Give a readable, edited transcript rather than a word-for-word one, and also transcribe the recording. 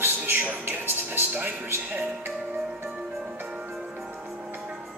The shark gets to this diver's head.